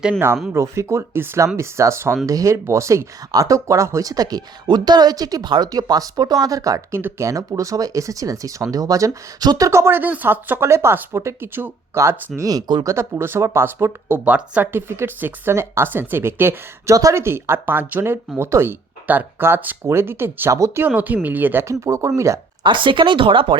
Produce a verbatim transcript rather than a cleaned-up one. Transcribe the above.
নাম রফিকুল ইসলাম বিশ্বাস। সন্দেহের বশেই আটক করা হয়েছে তাকে। উদ্ধার হয়েছে একটি ভারতীয় পাসপোর্ট ও আধার কার্ড। কিন্তু কেন পুরসভায় এসেছিলেন সেই সন্দেহভাজন? সূত্রের খবর, এদিন সাত সকালে পাসপোর্টের কিছু কাজ নিয়ে কলকাতা পুরসভার পাসপোর্ট ও বার্থ সার্টিফিকেট সেকশনে আসেন সেই ব্যক্তি। যথারীতি আর পাঁচজনের মতোই তার কাজ করে দিতে যাবতীয় নথি মিলিয়ে দেখেন পুরকর্মীরা, আর সেখানেই ধরা পড়ে।